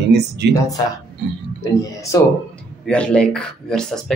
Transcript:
Nini sijui. That's her. Yeah. So we are suspecting.